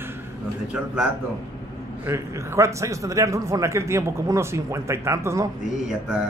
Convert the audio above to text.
Nos echó el plato. ¿Cuántos años tendría Arnulfo en aquel tiempo? Como unos 50 y tantos, ¿no? Sí, y hasta.